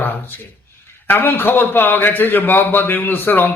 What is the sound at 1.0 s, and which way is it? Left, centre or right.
A man's voice, left.